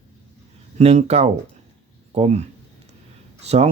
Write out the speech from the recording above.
19 กลม